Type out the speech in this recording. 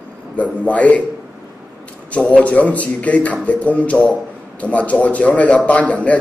輪位，助長自己勤力工作，同埋助長咧有班人咧。